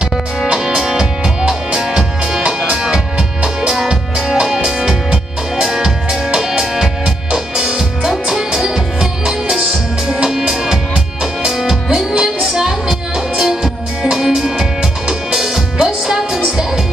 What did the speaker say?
Don't tell little thing in this something. When you're beside me, I do nothing. Boy, stop and stare.